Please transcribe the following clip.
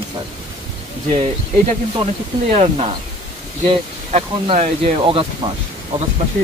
Sir, যে এটা কিন্তু অনেকে ক্লিয়ার না যে এখন এই যে অগাস্ট মাসে।